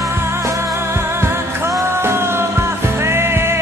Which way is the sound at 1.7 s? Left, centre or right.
Right.